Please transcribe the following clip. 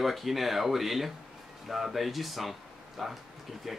Aqui, né, a orelha da edição, tá? Quem tem